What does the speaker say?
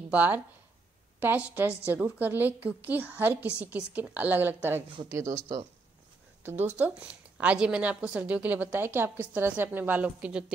बार patch test ज़रूर कर ले, क्योंकि हर किसी की स्किन अलग अलग तरह की होती है दोस्तों। तो दोस्तों आज ये मैंने आपको सर्दियों के लिए बताया कि आप किस तरह से अपने बालों के जो